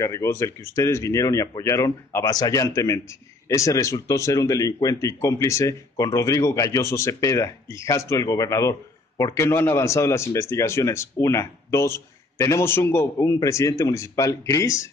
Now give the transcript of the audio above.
Garrigós, del que ustedes vinieron y apoyaron avasallantemente. Ese resultó ser un delincuente y cómplice con Rodrigo Gayosso Cepeda, hijastro del gobernador. ¿Por qué no han avanzado las investigaciones? Una. Dos, tenemos un presidente municipal gris.